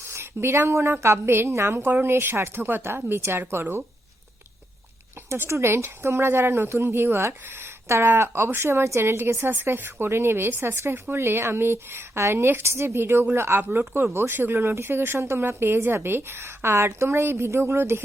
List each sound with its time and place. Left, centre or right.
0.0 s a woman's voice: right
5.5 s a woman's voice: right